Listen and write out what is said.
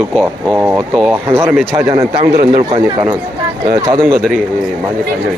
넓고 또 한 사람이 차지하는 땅들은 넓고 하니까는 자전거들이 많이 깔려.